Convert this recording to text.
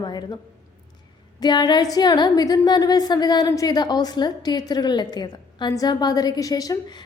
വ്യാഴാഴ്ചയാണ് മിഥുൻ മാനുവൽ സംവിധാനം ചെയ്ത ഓസ്ലർ തിയേറ്ററുകളിലെത്തിയത്. അഞ്ചാം പാതിരയ്ക്ക് ശേഷം.